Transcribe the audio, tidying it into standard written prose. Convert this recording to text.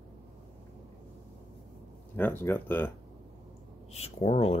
Yeah, it's got the squirrel.